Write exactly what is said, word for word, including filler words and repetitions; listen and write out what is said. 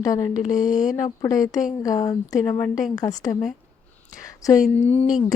తింటానండి. లేనప్పుడైతే ఇంకా తినమంటే ఇంక కష్టమే. సో ఇన్ని.